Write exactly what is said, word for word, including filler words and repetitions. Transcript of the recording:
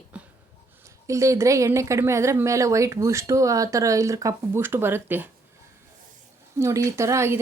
ಇಲ್ಲದೇ ಇದ್ದರೆ ಎಣ್ಣೆ ಕಡಿಮೆ ಆದರೆ ಮೇಲೆ ವೈಟ್ ಬೂಸ್ಟು ಆ ಥರ, ಇಲ್ಲದ್ರೆ ಕಪ್ಪು ಬೂಸ್ಟು ಬರುತ್ತೆ. ನೋಡಿ, ಈ ಥರ ಆಗಿದೆ.